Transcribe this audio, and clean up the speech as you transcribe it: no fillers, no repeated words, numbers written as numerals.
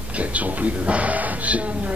Get off either sitting.